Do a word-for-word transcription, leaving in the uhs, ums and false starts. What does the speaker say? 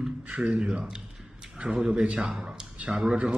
吃进去了，之后就被卡住了，卡住了之后。